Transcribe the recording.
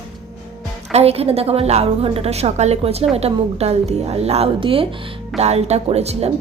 আর এখানে দেখো আমার লাউর ঘন্টটা সকালে করেছিলাম, এটা মুগ ডাল দিয়ে আর লাউ দিয়ে ডালটা করেছিলাম।